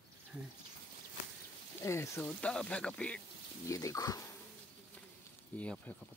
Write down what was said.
ऐसा होता अफे का पेड़। ये देखो, ये अफे का।